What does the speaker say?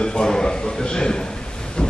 Пару раз покажи.